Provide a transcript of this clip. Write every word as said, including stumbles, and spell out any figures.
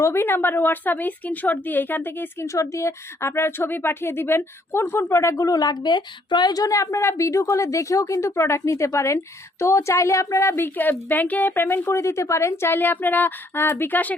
রবি number হোয়াটসঅ্যাপে screenshot দিয়ে, এখান থেকে স্ক্রিনশট দিয়ে আপনারা ছবি পাঠিয়ে দিবেন কোন কোন প্রোডাক্টগুলো লাগবে। প্রয়োজনে আপনারা ভিডিও কলে দেখেও কিন্তু প্রোডাক্ট নিতে পারেন। তো চাইলে আপনারা ব্যাংকে পেমেন্ট করে দিতে পারেন, চাইলে আপনারা বিকাশে।